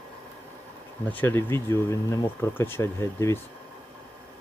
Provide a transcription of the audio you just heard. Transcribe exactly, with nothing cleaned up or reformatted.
В начале відео він не мог прокачати геть, дивіться.